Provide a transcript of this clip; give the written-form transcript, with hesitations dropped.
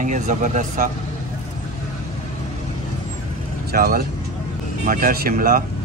ज़बरदस्त सा चावल, मटर, शिमला।